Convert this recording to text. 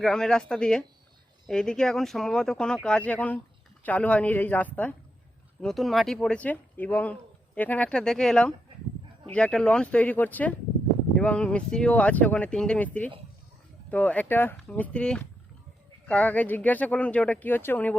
গ্রামের রাস্তা দিয়ে এইদিকে এখন সম্ভবত কোনো কাজ এখন চালু হয়নি। এই রাস্তায় নতুন মাটি পড়েছে এবং এখানে একটা দেখে এলাম যে একটা লঞ্চ তৈরি করছে এবং মিস্ত্রিও আছে ওখানে, তিনটে মিস্ত্রি। তো একটা মিস্ত্রি কাকাকে জিজ্ঞাসা করলাম যে ওটা কী হচ্ছে, উনি।